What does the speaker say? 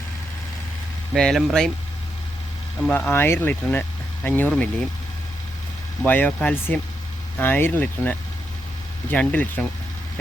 വേലം prime നമ്മൾ 1000 ലിറ്ററിന് 500 മില്ലിയും ബയോകാൽസ്യം 1000 ലിറ്ററിന് 2 ലിറ്ററും.